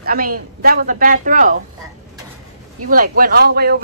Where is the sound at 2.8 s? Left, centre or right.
Right.